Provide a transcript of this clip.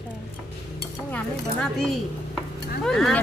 Ngani बनाती।